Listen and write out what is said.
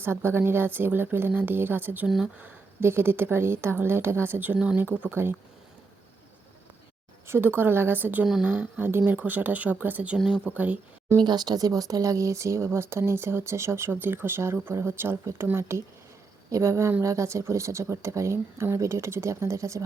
ছাদ বাগানিরা আছে, এগুলো ফেলে না দিয়ে গাছের জন্য রেখে দিতে পারি, তাহলে এটা গাছের জন্য অনেক উপকারী। শুধু করলা গাছের জন্য না, আর ডিমের খোসাটা সব গাছের জন্যই উপকারী। আমি গাছটা যে বস্তায় লাগিয়েছি ওই বস্তার নিচে হচ্ছে সব সবজির খোসা, আর উপরে হচ্ছে অল্প একটু মাটি। এভাবে আমরা গাছের পরিচর্যা করতে পারি। আমার ভিডিওটি যদি আপনাদের কাছে